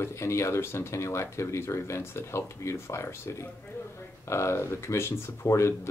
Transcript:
With any other centennial activities or events that help to beautify our city. The commission supported